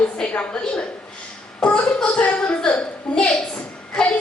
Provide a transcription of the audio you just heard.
Instagram'da, değil mi? Profil fotoğrafınızın net, kaliteli.